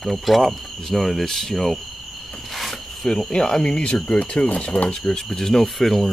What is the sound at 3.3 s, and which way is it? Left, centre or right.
Speech, left.